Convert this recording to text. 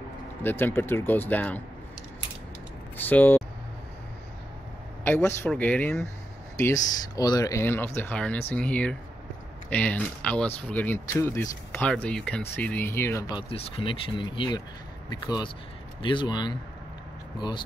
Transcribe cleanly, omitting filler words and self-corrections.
The temperature goes down. So I was forgetting this other end of the harness in here, and I was forgetting too this part that you can see in here about this connection in here, because this one goes.